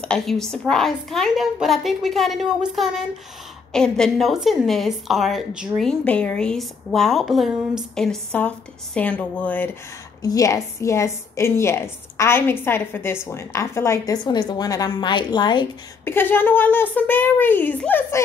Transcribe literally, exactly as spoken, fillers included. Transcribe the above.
A huge surprise, kind of, but I think we kind of knew it was coming. And the notes in this are dream berries, wild blooms, and soft sandalwood. Yes, yes, and yes. I'm excited for this one. I feel like this one is the one that I might like because y'all know I love some berries. Listen.